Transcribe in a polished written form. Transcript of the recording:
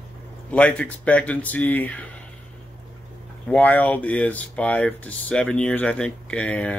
Life expectancy wild is 5 to 7 years, I think, and